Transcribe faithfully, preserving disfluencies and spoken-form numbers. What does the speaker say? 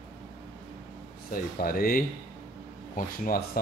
Isso aí, parei. Continuação.